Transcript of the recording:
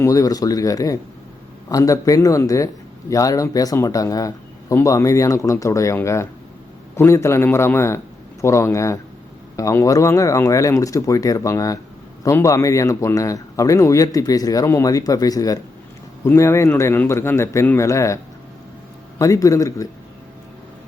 போது இவர் சொல்லியிருக்காரு, அந்த பெண் வந்து யாரிடம் பேச மாட்டாங்க, ரொம்ப அமைதியான குணத்துடையவங்க, குனியத்தலை நிமிராமல் போகிறவங்க, அவங்க வருவாங்க, அவங்க வேலையை முடிச்சுட்டு போயிட்டே இருப்பாங்க, ரொம்ப அமைதியான பொண்ணு அப்படின்னு உயர்த்தி பேசியிருக்காரு, ரொம்ப மதிப்பாக பேசியிருக்காரு. உண்மையாகவே என்னுடைய நண்பருக்கு அந்த பெண் மேலே மதிப்பு இருந்திருக்குது.